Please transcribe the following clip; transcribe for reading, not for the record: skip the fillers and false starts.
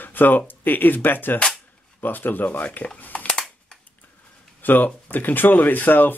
So it is better, but I still don't like it. So the controller itself